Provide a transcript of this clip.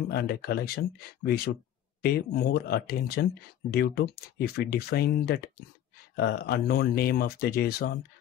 And a collection, we should pay more attention due to if we define that unknown name of the JSON.